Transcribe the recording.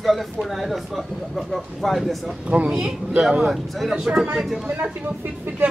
Got the phone and I just got vibe there, so. Come on. Me? Yeah, man. So you know, sure, pretty, pretty, me not even fit for them.